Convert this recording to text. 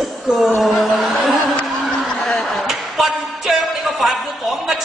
㗎。混帳你個飯褲講乜？